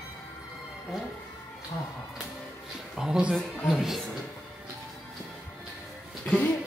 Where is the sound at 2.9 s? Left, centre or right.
Centre.